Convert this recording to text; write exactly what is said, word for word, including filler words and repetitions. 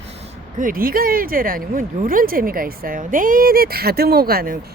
그 리갈 제라늄은 요런 재미가 있어요. 내내 다듬어가는.